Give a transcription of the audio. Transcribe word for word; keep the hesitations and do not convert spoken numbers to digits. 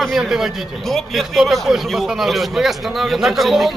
Документы водителя. Ты До п'яти кто такой, чтобы останавливать? Вы останавливаете На каком?